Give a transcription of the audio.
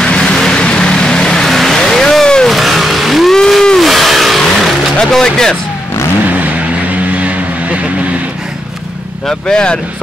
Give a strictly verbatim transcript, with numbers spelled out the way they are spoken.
Now go like this. Not bad.